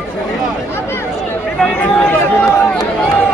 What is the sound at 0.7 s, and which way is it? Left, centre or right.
Chatter, left.